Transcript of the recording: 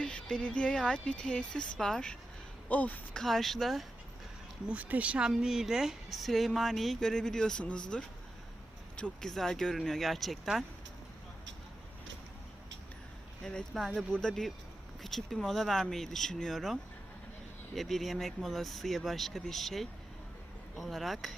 Belediyeye ait bir tesis var. Of, karşıda muhteşemliğiyle Süleymaniye'yi görebiliyorsunuzdur. Çok güzel görünüyor gerçekten. Evet, ben de burada küçük bir mola vermeyi düşünüyorum. Ya bir yemek molası ya başka bir şey olarak.